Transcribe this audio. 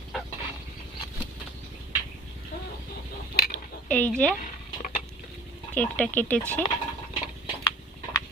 এই যে কেকটা কেটেছি।